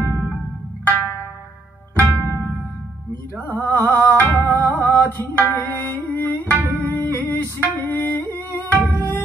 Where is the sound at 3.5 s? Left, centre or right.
Left.